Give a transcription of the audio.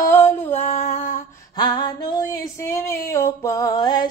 Olúwa, àánú yín sí mi ò pọ̀, ẹ.